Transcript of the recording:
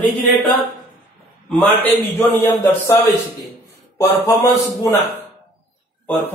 Refrigerator માટે બીજો નિયમ દર્શાવે છે કે પરફોર્મન્સ ગુણાંક.